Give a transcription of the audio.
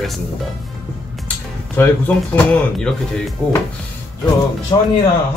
했습니다. 저희 구성품은 이렇게 되어 있고 좀 션이랑.